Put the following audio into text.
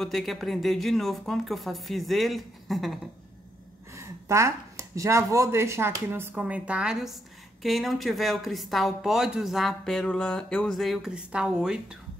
Vou ter que aprender de novo como que eu fiz ele, tá? Já vou deixar aqui nos comentários. Quem não tiver o cristal pode usar a pérola. Eu usei o cristal 8.